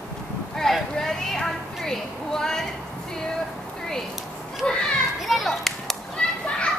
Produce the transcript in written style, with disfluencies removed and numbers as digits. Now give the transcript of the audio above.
All right, ready on 3. 1, 2, 3.